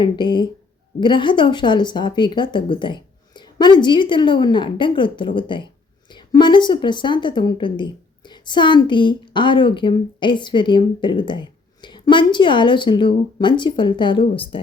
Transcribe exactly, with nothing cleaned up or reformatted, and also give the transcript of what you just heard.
అంటే గ్రహ దోషాలు సాఫీగా తగ్గుతాయి. మన జీవితంలో ఉన్న అడ్డంకులు తొలగుతాయి. మనసు ప్రశాంతత ఉంటుంది. శాంతి, ఆరోగ్యం, ఐశ్వర్యం పెరుగుతాయి. మంచి ఆలోచనలు, మంచి ఫలితాలు వస్తాయి.